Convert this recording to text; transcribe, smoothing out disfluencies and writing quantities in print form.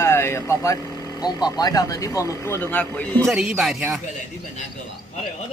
哎呀，800，往800到的地方都做都还贵。这里100条。